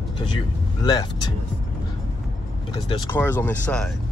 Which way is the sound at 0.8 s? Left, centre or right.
Centre.